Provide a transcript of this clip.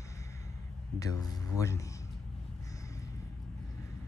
Довольний.